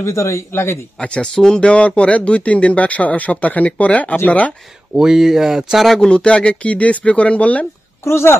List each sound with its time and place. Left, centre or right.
0.0 s a man's voice: left
1.0 s speech: left
1.3 s speech: centre
1.6 s speech: left
4.9 s speech: centre
5.9 s speech: left
8.0 s speech: left